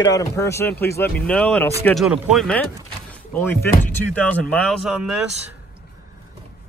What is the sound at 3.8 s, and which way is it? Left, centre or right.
Speech, centre.